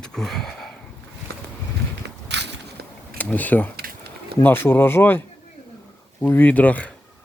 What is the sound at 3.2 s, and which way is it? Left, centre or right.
Speech, left.